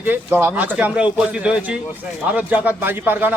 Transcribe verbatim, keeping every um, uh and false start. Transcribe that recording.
আজকে আমরা উপস্থিত হয়েছি ভারত জাকাত মাঝি পারগানা।